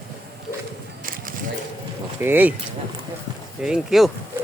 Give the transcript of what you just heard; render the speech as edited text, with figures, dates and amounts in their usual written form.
Okay. Thank you.